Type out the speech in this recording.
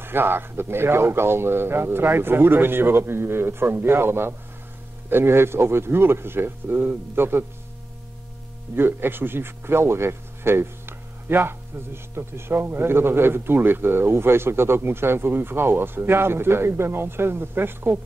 Graag, dat merk je ook al aan de verwoede manier waarop u het formuleert allemaal. En u heeft over het huwelijk gezegd dat het je exclusief kwelrecht geeft. Ja, dat is zo. Kunt u dat nog even toelichten? Hoe vreselijk dat ook moet zijn voor uw vrouw als ze zit te Ja, natuurlijk. kijken. Ik ben een ontzettende pestkop.